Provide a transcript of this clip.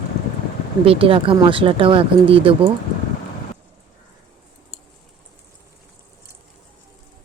বেটে রাখা মশলাটাও এখন দিয়ে দেবো।